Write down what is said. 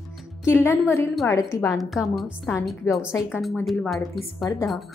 किल्ल्यांवरील वाढती बांधकामं, स्थानिक व्यावसायिकांमधील वाढती स्पर्धा.